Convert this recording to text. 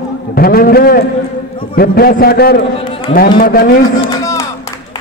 Dhananjay, Vidyasagar, Mohammad Anees.